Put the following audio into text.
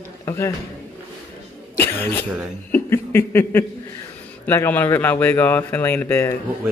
Okay. How are you feeling? Like I want to rip my wig off and lay in the bed. What